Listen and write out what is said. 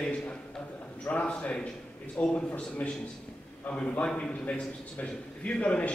At the draft stage, it's open for submissions, and we would like people to make some submissions. If you've got an issue,